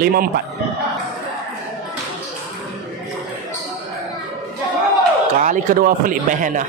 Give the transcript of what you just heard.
5-4. Kali kedua flip backhand.